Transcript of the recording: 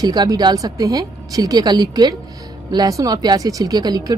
छिलका भी डाल सकते हैं, छिलके का लिक्विड, लहसुन और प्याज के छिलके का लिक्विड।